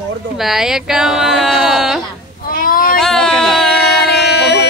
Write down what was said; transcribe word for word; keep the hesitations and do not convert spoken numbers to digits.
Vaya, cama. Ay.